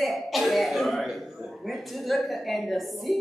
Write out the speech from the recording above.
That went to the, and the